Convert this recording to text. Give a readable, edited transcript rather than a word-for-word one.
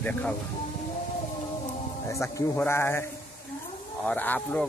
देखा हुआ। ऐसा क्यों हो रहा है? और आप लोग।